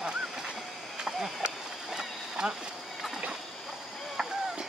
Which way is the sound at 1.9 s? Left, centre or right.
Centre.